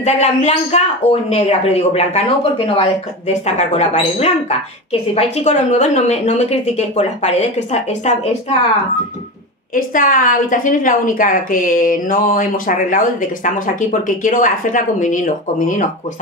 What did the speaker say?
Pintarla en blanca o en negra, pero digo blanca no, porque no va a destacar con la pared blanca. Que sepáis, chicos, los nuevos, no me critiquéis por las paredes, que esta habitación es la única que no hemos arreglado desde que estamos aquí, porque quiero hacerla con vinilos. Con vinilos cuesta.